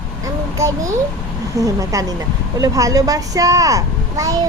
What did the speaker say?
আমি কানি। না, কানি না, বলো ভালোবাসা।